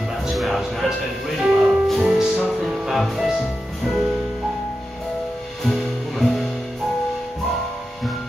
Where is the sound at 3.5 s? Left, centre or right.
Centre.